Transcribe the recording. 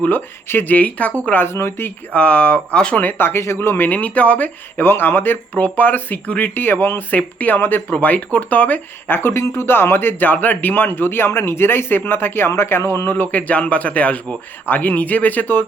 সে যেই থাকুক রাজনৈতিক আসনে, তাকে সেগুলো মেনে নিতে হবে এবং আমাদের প্রপার সিকিউরিটি এবং সেফটি আমাদের প্রোভাইড করতে হবে according to the আমাদের যা যা ডিমান্ড। যদি আমরা নিজেরাই সেফ না থাকি, আমরা কেন অন্য লোকের যান বাঁচাতে আসবো? আগে নিজে বেঁচে তো।